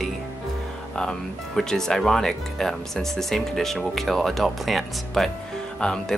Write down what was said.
Which is ironic since the same condition will kill adult plants, but they